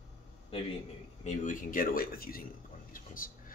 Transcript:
Maybe we can get away with using one of these ones.